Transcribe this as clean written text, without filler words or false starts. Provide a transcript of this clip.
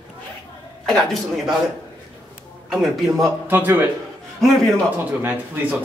I got to do something about it. I'm going to beat him up. Don't do it. I'm going to beat him up. Don't do it, man. Please don't.